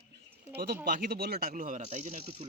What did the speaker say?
ও তো বাকি তো বললো টাকলু হবে না, তাই জন্য একটু চুল।